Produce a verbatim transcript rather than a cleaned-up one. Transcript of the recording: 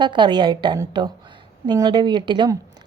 കറിയായിട്ടാണ് കേട്ടോ. നിങ്ങളുടെ വീട്ടിലും.